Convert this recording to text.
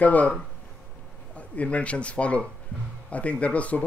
Inventions follow. I think that was